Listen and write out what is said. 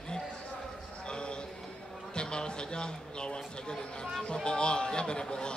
Ini tembal saja, lawan saja dengan apa bool ya, bere bool.